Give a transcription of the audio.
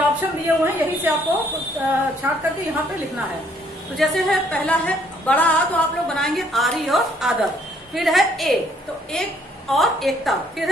Option दिए हुए हैं, यही से आपको छांट करके यहाँ पे लिखना है। तो जैसे है पहला है बड़ा आ, तो आप लोग बनाएंगे आरी और आदर। फिर है ए, तो एक और एकता। फिर